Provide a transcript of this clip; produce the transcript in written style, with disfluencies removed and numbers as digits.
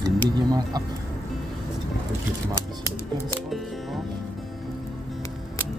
Rinde hier mal ab. Da habe ich jetzt mal ein bisschen dickeres Holz drauf.